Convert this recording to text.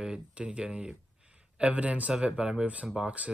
I didn't get any evidence of it, but I moved some boxes.